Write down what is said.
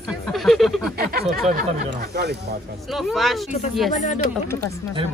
So try the you don't know. It's not fresh. Yes, octopus.